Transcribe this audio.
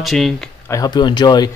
Watching. I hope you enjoy.